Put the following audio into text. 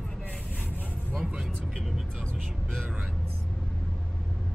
1.2 kilometers, we should bear right.